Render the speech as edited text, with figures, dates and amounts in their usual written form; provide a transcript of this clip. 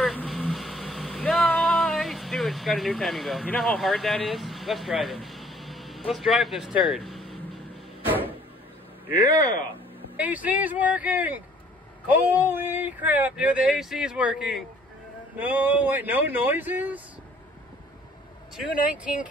Nice! Dude, it's got a new timing belt. You know how hard that is? Let's drive it. Let's drive this turd. Yeah! AC's working! Holy crap, dude, the AC's working. No, wait, no noises? 219.